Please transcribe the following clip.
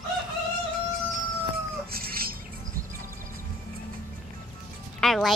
I like.